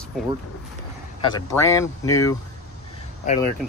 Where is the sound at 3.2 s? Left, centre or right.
Centre.